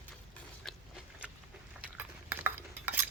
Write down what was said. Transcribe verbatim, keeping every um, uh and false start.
(no speech)